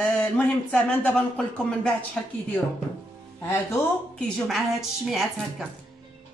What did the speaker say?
المهم الثمن دابا نقول لكم من بعد شحال كيديروا. هادو كيجيو مع هاد الشميعات هكا.